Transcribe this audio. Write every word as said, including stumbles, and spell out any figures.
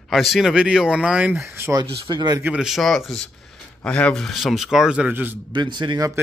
I seen a video online, so I just figured I'd give it a shot because I have some scars that have just been sitting up there.